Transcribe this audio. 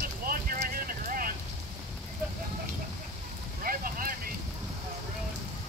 Just lucky right here in the garage. Right behind me. Oh, really?